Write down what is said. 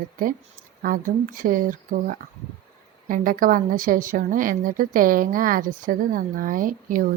അതും ചേർക്കുക. വെണ്ടക്ക വന്ന ശേഷമാണ്. എന്നിട്ട് തേങ്ങ അരച്ചത് നന്നായി.